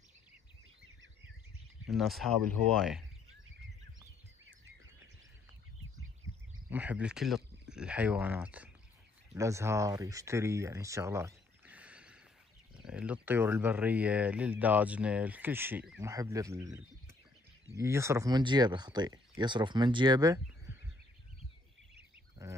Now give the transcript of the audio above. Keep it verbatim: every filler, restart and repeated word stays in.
من أصحاب الهواية، محب لكل الحيوانات، الأزهار يشتري يعني الشغلات، للطيور البرية، للداجنة، لكل شيء. محب لل... يصرف من جيبه، خطيء يصرف من جيبه.